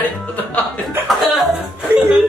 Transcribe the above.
Otra vez.